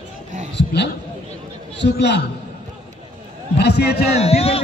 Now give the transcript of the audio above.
Sukhlal, Sukhlal ভাসিয়েছেন।